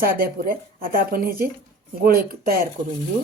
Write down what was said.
साध्या पुऱ्या. आता आपण ह्याचे गोळे तयार करून घेऊ.